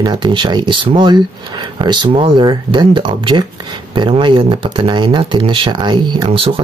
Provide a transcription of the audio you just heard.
Natin siya ay small or smaller than the object. Pero ngayon, napatunayan natin na siya ay ang sukat.